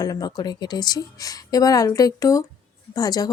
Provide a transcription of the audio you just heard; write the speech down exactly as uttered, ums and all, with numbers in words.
লম্বা করে কেটেছি। এবার আলুটা একটু ভাজা।